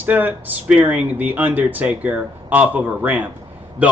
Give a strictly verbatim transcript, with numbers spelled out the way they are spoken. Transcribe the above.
Spearing The Undertaker off of a ramp. The